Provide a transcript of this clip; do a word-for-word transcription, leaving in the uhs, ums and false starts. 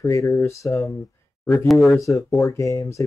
creators, some reviewers of board games. They've